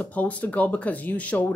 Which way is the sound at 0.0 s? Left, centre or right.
Left.